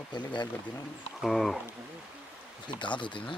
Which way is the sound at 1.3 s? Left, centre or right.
Centre.